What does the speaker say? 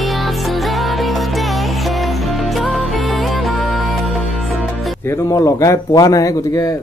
যিহেতু মই লগাই পোৱা নাই, গতিকে।